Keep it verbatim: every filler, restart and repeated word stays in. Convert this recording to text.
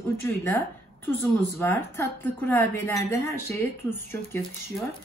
Ucuyla tuzumuz var. Tatlı kurabiyelerde her şeye tuz çok yakışıyor.